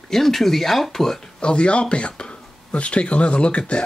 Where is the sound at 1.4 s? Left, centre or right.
Left.